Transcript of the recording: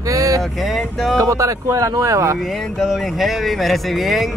¿Qué? ¿Cómo está la escuela nueva? Muy bien, todo bien heavy, me recibí bien.